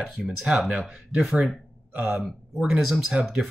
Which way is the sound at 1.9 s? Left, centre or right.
Right.